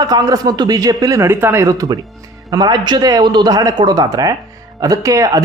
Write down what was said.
ಕಾಂಗ್ರೆಸ್ ಮತ್ತು ಬಿಜೆಪಿಯಲ್ಲಿ ನಡೀತಾನೆ ಇರುತ್ತೆ ಬಿಡಿ. ನಮ್ಮ ರಾಜ್ಯದ ಒಂದು ಉದಾಹರಣೆ ಕೊಡೋದಾದ್ರೆ ಅದಕ್ಕೆ.